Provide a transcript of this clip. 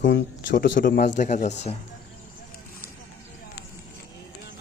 এখন ছোট ছোট মাছ দেখা যাচ্ছে।